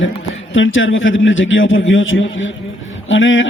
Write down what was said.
3-4 વખત એમની જગ્યા ઉપર ગયો છું અને.